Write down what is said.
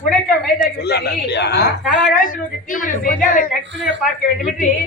உனக்கு வயதாகிவிட்டது. காலாகாலத்தில் உனக்கு திருமணம் செய்து அதை கற்பிலே பார்க்க வேண்டும் என்று.